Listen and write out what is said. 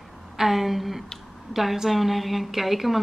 En daar zijn we naar gaan kijken, maar